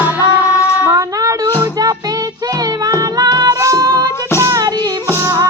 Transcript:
મનડું જપે છે વાલા રોજ તારી.